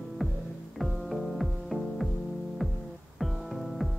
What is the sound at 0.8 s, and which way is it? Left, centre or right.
Music, centre.